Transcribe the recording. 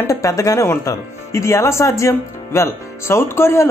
కంటే పెద్దగానే ఉంటారు. ఇది ఎలా సాధ్యం? వెల్, సౌత్ కొరియాలో